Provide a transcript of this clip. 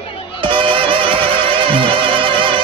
No.